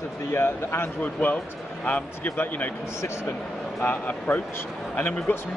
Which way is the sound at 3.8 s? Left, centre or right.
Left.